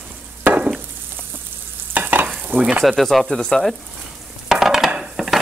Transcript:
We can set this off to the side.